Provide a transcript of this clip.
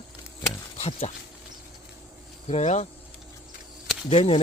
바짝. 그래야 내년에.